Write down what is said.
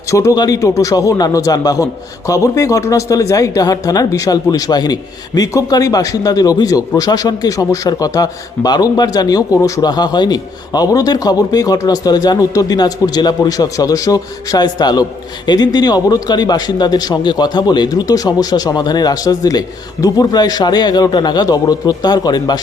ছোট গাড়ি, টোটো সহ অন্যান্য যানবাহন। খবর পেয়ে ঘটনাস্থলে যায় ইটাহার থানার বিশাল পুলিশ বাহিনী। বিক্ষোভকারী বাসিন্দাদের অভিযোগ, প্রশাসনকে সমস্যার কথা বারংবার জানিয়েও কোনো সুরাহা হয়নি। অবরোধের খবর পেয়ে ঘটনাস্থলে যান উত্তর দিনাজপুর জেলা পরিষদ সদস্য শায়েস্তা আলম। এদিন তিনি অবরোধকারী বাসিন্দাদের সঙ্গে কথা বলে দ্রুত সমস্যা সমাধানের আশ্বাস দিলে দুপুর প্রায় 11:30 নাগাদ অবরোধ প্রত্যাহার করেন।